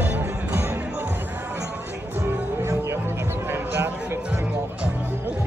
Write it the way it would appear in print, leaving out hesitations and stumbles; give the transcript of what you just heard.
Yep, and that fits two golf carts.